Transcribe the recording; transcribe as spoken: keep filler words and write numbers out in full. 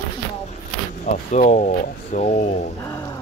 Ach so, ach so.